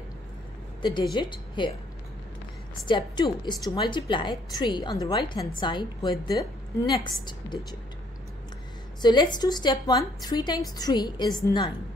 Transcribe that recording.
the digit here. Step 2 is to multiply 3 on the right hand side with the next digit. So let's do step 1. 3 times 3 is 9.